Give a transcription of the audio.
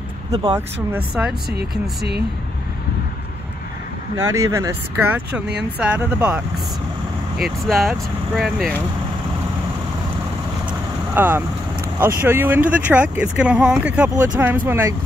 The box from this side so you can see. Not even a scratch on the inside of the box. It's that brand new. I'll show you into the truck. It's gonna honk a couple of times when I